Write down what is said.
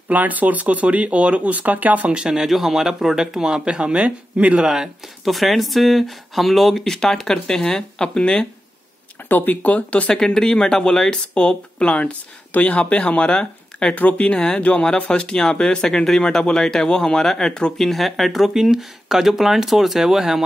Plant source को sorry, और उसका क्या फंक्शन है जो हमारा प्रोडक्ट वहां पे हमें मिल रहा है। तो फ्रेंड्स हम लोग स्टार्ट करते हैं अपने टॉपिक को। तो secondary metabolites of plants, तो यहाँ पे हमारा एट्रोपिन है, जो हमारा फर्स्ट यहाँ पे सेकेंडरी मेटाबोलाइट है वो हमारा एट्रोपिन है। एट्रोपिन का जो प्लांट सोर्स है वो है।